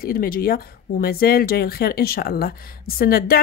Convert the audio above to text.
الإدماجية، ومازال جاي الخير إن شاء الله. نستنى الدعم.